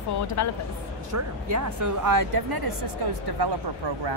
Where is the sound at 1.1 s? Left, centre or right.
Right.